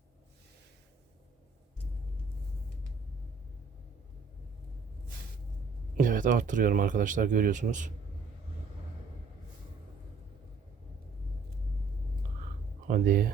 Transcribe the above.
Evet, arttırıyorum arkadaşlar, görüyorsunuz. Hadi.